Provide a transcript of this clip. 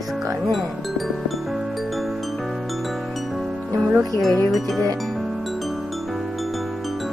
すかね。でもロキが入り口で。